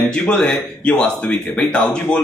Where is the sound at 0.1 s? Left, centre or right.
Centre.